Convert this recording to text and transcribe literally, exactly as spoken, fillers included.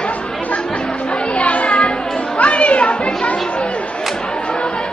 Maria! Maria!